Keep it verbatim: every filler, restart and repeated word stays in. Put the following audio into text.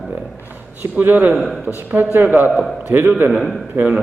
십구 절은 또 십팔 절과 또 대조되는 표현을.